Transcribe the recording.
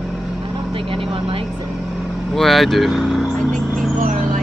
I don't think anyone likes it. Boy, I do. I think people are like.